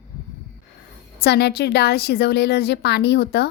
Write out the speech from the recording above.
चण्याची डाळ शिजवलेलं जे पाणी होतं.